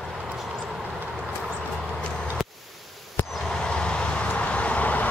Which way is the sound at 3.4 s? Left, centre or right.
Centre.